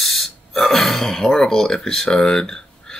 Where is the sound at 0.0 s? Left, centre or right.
Centre.